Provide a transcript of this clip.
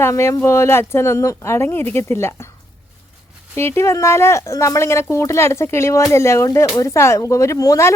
സമയം പോലും അച്ഛനൊന്നും അടങ്ങിയിരിക്കത്തില്ല. വീട്ടിൽ വന്നാൽ നമ്മളിങ്ങനെ കൂട്ടിലടച്ച കിളി പോലെയല്ലേ. അതുകൊണ്ട് ഒരു 3-4.